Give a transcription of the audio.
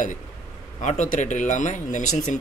Auto threader இல்லாமல் இந்த machine.